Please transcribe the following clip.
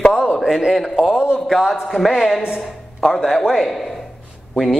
Followed. And all of God's commands are that way. We